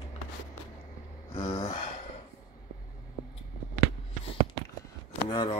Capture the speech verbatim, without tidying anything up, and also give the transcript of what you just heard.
Uh, and that